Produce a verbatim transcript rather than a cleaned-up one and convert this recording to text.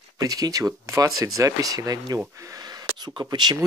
Прикиньте, вот двадцать записей на дню. Сука, почему?